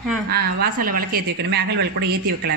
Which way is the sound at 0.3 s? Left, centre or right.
Right.